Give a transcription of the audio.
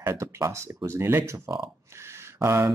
had the plus, it was an electrophile.